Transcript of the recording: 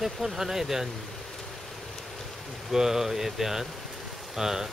폰 하나에 대한 거에 대한.